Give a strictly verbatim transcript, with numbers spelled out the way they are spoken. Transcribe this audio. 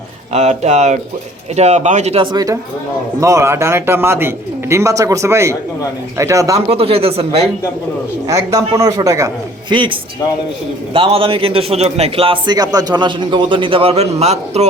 আর আহ, এটা বামে যেটা আছে ভাই, এটা নর, আর ডানেরটা মাদি। ডিম বাচ্চা করছে ভাই? একদম রানিং। এটা দাম কত চাইতেছেন ভাই? একদম পনেরোশো। একদম পনেরোশো টাকা ফিক্সড। দামাদামি সুযোগ নেই। দামাদামি কিন্তু সুযোগ নাই। ক্লাসিক আপনার ঝর্ণা কবুতর নিতে পারবেন মাত্র।